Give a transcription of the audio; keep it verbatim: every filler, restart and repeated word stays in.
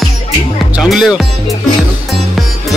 Chowmein लेगा?